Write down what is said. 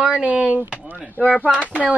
Morning. Morning. We're approximately